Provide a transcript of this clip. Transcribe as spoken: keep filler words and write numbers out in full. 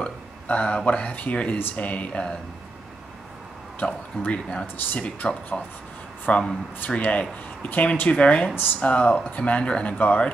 Uh, what I have here is a, um, oh, I can read it now, it's a Civic Dropcloth from three A. It came in two variants, uh, a commander and a guard.